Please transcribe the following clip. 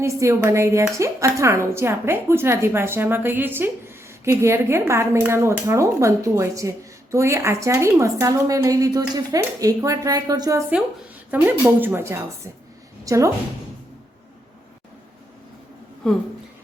સેવ બનાવી રહ્યા છે, અથાણું, જે આપણે ગુજરાતી ભાષામાં કહીએ છીએ કે ઘેર ઘેર 12 મહિનાનું અથાણું બનતું હોય છે. તો એ આચારી મસાલો મેં લઈ લીધો છે. ફ્રેન્ડ, એકવાર ટ્રાય કરજો આ સેવ, તમને બહુ જ મજા આવશે. ચલો.